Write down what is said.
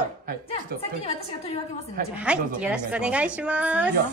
はい。じゃあ先に私が取り分けますね。はい、よろしくお願いします。